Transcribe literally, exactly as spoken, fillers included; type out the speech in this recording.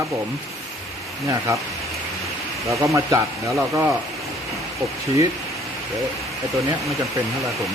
ครับผม เนี่ยครับ เราก็มาจัดเดี๋ยวเราก็ อบชีสเดี๋ยวไอตัวเนี้ยไม่จำเป็นเท่าไหร่ผม